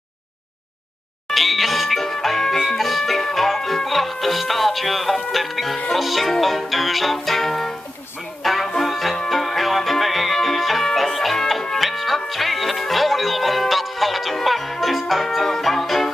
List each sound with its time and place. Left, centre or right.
1.3 s music: centre